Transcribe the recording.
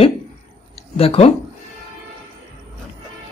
দেখো।